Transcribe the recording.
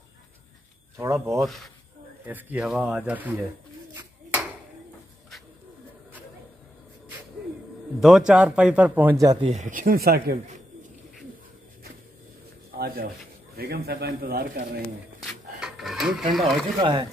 थोड़ा बहुत इसकी हवा आ जाती है, दो चार पाई पर पहुंच जाती है। क्यों साकिब? आ जाओ, बेगम साहबा इंतज़ार कर रही हैं। दूध ठंडा हो चुका है।